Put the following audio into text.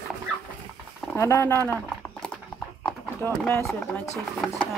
No, no, no, no. Don't mess with my chickens.